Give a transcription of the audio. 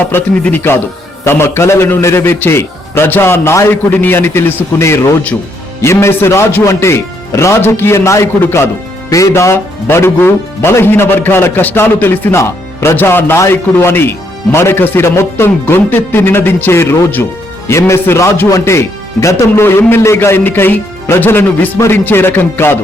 ప్రతినిధిని కాదు, తమ కలలను నెరవేర్చే ప్రజా నాయకుడిని అని తెలుసుకునే రోజు. ఎంఎస్ రాజు అంటే రాజకీయ నాయకుడు కాదు, పేద, బడుగు, బలహీన వర్గాల కష్టాలు తెలిసిన ప్రజా నాయకుడు అని మడకశిర మొత్తం గొంతెత్తి నినదించే రోజు. ఎంఎస్ రాజు అంటే గతంలో ఎమ్మెల్యేగా ఎన్నికై ప్రజలను విస్మరించే రకం కాదు.